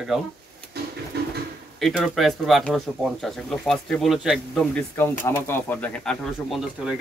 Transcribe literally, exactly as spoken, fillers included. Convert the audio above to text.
Gown, এটারও price পড়বে আঠারোশো পঞ্চাশ। এগুলো ফার্স্টে বলেছে একদম ডিসকাউন্ট ধামাকা অফার। দেখেন আঠারোশো পঞ্চাশ টাকা।